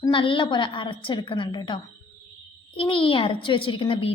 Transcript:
നല്ലപോലെ അരച്ചെടുക്കുന്നുണ്ട് കേട്ടോ. ഇനി ഈ അരച്ചു വെച്ചിരിക്കുന്ന.